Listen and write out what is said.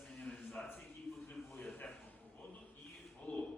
Мінералізації, який потребує теплу погоду і вологу.